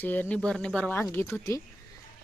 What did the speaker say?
निबर निबर वांगीत होती.